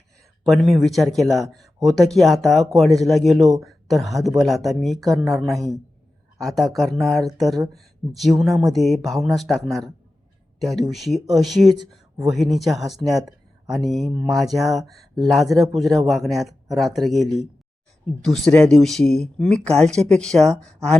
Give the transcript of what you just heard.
पण मी विचार केला होता की आता कॉलेजला गेलो तर हतबल आता मी करणार नाही. आता करणार तर जीवनामध्ये भावनाच टाकणार. त्या दिवशी अशीच वहिनीच्या हसण्यात आणि माझ्या लाजऱ्यापुजऱ्या वागण्यात रात्र गेली. दुसऱ्या दिवशी मी कालच्यापेक्षा.